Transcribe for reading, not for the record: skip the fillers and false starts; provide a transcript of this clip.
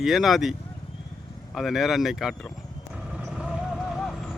ஏனாதி அதை நேராக இன்னைக்கு காட்டுறோம்.